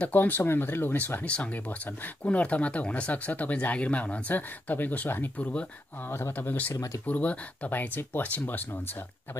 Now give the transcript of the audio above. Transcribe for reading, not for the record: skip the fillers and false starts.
कम समय मात्रै लोग्ने स्वास्नी सँगै बस्छन्। कुन अर्थमा त हुनसक्छ, तपाईँ जागिरमा हुनुहुन्छ, तपाईँको स्वास्नी पूर्व अथवा तपाईँको श्रीमती पूर्व, तपाईँ चाहिँ पश्चिम बस्नुहुन्छ। तपाईँ।